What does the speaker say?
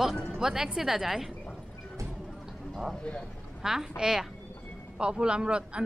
What exit 啊仔？嚇？A 啊？Pokfulam Road.